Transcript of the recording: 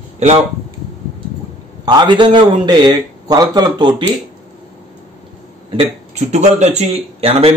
ఇలా ఆ విధంగా ఉండే కొలతలతోటి, అంటే చుట్టుకొలత వచ్చి 80.